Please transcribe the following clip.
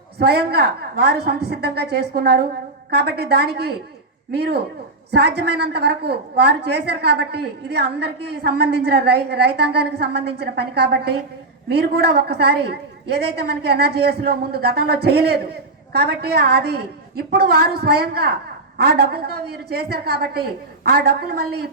స్వయంగా వారు సొంత సిద్ధంగా చేసుకున్నారు. కాబట్టి దానికి మీరు సాధ్యమైనంత వరకు వారు చేశారు కాబట్టి ఇది అందరికీ సంబంధించిన రైతాంగానికి సంబంధించిన పని కాబట్టి మీరు కూడా ఒక్కసారి ఏదైతే మనకి NRGS లో ముందు గతంలో చేయలేదు కాబట్టి అది ఇప్పుడు వారు స్వయంగా ఆ డబ్బులతో వీరు చేశారు కాబట్టి ఆ డబ్బులు మళ్ళీ.